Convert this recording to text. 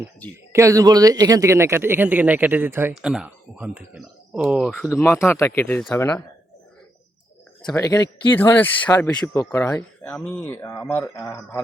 জি। কেউ একজন বলে যে এখান থেকে না কেটে, এখান থেকে না কেটে দিতে হয়। না, ওখান থেকে না। ও, শুধু মাথাটা কেটে দিতে হবে না? আচ্ছা ভাই, এখানে কি ধরনের সার বেশি প্রয়োগ করা হয়? আমি আমার।